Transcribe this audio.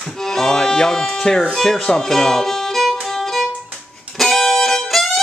All right, y'all tear something up.